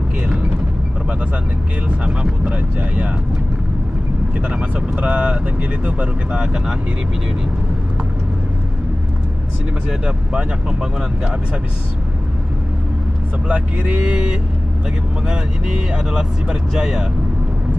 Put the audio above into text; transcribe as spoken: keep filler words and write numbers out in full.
Dengkil, perbatasan Dengkil sama Putrajaya. Kita nak masuk Putra Dengkil itu baru kita akan akhiri video ini. Di sini masih ada banyak pembangunan, nggak habis-habis. Sebelah kiri lagi pembangunan, ini adalah Siberjaya.